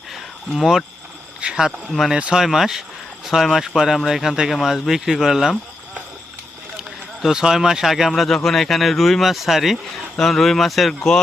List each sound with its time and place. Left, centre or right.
0.1 s cricket: centre
1.4 s a sound: centre
1.9 s speech: centre
2.1 s speech: centre
2.4 s speech: centre
6.7 s speech: centre